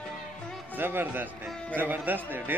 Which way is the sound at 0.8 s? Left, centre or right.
Right.